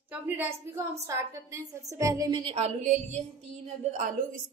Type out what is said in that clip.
तो अपनी रेसिपी को हम स्टार्ट करते हैं। सबसे पहले मैंने आलू ले लिए हैं, 3 अदद आलू। इस